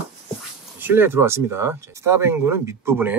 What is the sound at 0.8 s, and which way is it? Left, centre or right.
Speech, centre.